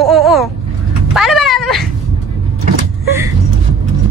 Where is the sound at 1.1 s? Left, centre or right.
Centre.